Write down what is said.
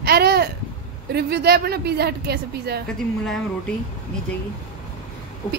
अरे रिव्यू दे अपना पिज्जा हट, कैसे पिज्जा है? कति मुलायम रोटी नीचे की।